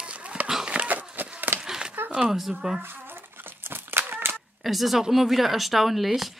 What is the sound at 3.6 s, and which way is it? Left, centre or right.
Crumpling, right.